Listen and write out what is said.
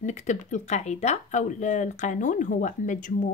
نكتب القاعدة أو القانون هو مجموع.